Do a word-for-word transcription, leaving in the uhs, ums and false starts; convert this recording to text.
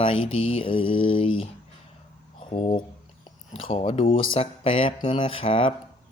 ไรดีเอ่ย หก ขอดูสักแป๊บนึงนะครับ